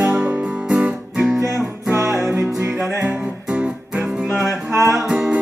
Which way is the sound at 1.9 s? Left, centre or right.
Right.